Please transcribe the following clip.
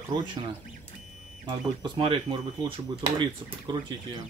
Закручена. Надо будет посмотреть, может быть, лучше будет рулиться, подкрутить ее.